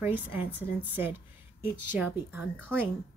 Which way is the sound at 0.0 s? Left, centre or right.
Centre.